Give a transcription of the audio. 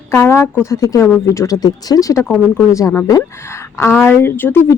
কারা কোথা থেকে আমার ভিডিওটা দেখছেন সেটা কমেন্ট করে জানাবেন। আর যদি